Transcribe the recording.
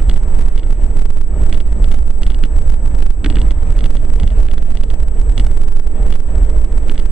(no speech)